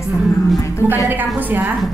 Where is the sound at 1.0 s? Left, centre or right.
Right.